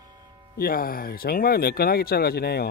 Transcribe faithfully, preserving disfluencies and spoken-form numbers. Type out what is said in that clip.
이야, 정말 매끈하게 잘라지네요.